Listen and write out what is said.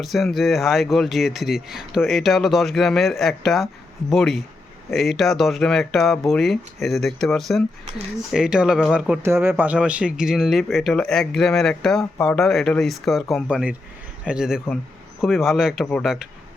পারছেন যে high gold GA3। তো এটা হলো 10 গ্রামের একটা বড়ি, এইটা 10 গ্রামের একটা বড়ি, এই যে দেখতে পাচ্ছেন, এইটা হলো ব্যবহার করতে হবে। পাশাপাশি গ্রিন লিপ, এটা হলো 1 গ্রামের একটা পাউডার, এটা হলো স্কোয়ার কোম্পানির। এই যে দেখুন, খুবই ভালো একটা প্রোডাক্ট।